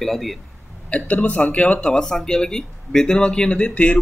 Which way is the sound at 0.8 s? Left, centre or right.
Left.